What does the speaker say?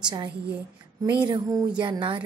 चाहिए। मैं रहूं या ना।